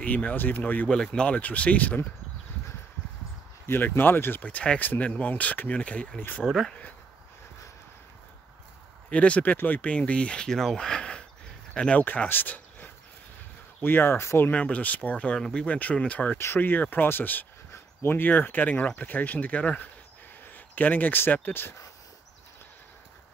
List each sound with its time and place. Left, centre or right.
0.0 s speech: centre
0.8 s speech: centre
3.6 s speech: left
9.1 s speech: centre; by 14.5 s left
14.5 s speech: centre
16.3 s speech: left